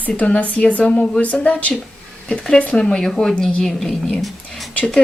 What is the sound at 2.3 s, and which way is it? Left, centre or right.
Speech, centre.